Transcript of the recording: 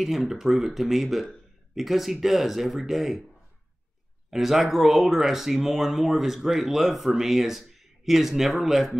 Him to prove it to me, but because He does every day. And as I grow older, I see more and more of His great love for me, as He has never left